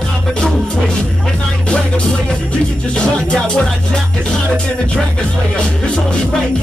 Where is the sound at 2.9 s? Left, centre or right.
Centre.